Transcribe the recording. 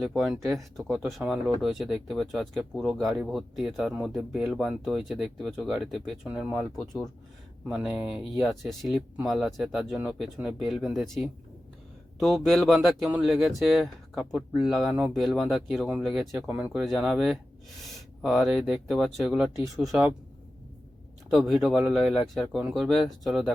পয়েন্টে। তো কত সামান লোড হয়েছে দেখতে পাচ্ছ, আজকে পুরো গাড়ি ভর্তি, তার মধ্যে বেল বাঁধতে হয়েছে দেখতে পাচ্ছ। গাড়িতে পেছনের মাল প্রচুর মানে ইয়ে আছে, স্লিপ মাল আছে, তার জন্য পেছনে বেল বেঁধেছি। তো বেল বাঁধা কেমন লেগেছে, কাপড় লাগানো বেল বাঁধা কীরকম লেগেছে কমেন্ট করে জানাবে। আর এই দেখতে পাচ্ছ এগুলো টিস্যু সব। তো ভিডিও ভালো লাগে like share comment করবে। চলো।